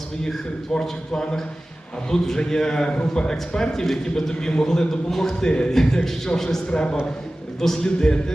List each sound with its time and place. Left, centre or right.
0.7 s a man's voice: centre
5.5 s a man's voice: left
6.7 s a man's voice: left
7.6 s a man's voice: centre
7.9 s a man's voice: left